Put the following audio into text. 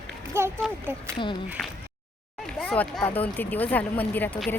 जायचं होतं. सो आत्ता 2-3 दिवस झालं मंदिरात वगैरे.